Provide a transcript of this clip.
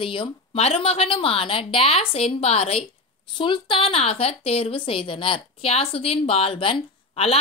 மருமகனுமான days என்பாரை சுல்தானாக தேர்வு செய்தனர். கியாசுதீன் பால்பன்,